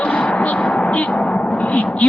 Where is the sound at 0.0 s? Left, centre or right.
Left.